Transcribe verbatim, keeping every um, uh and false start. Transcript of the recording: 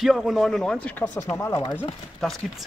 vier Euro neunundneunzig kostet das normalerweise. Das gibt's.